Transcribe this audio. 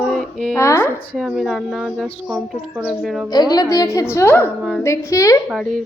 এ এসেছে, আমি রান্না জাস্ট কমপ্লিট করে বেরোবো। এগুলো দিয়ে খেছো? দেখি। বাড়ির।